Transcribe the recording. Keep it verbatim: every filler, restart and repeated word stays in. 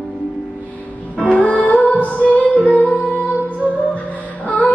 네가 없이 나도.